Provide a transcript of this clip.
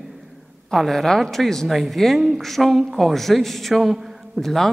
ale raczej z największą korzyścią dla